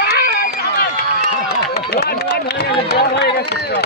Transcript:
1-1 হয়ে গেছে, ড্র হয়ে গেছে।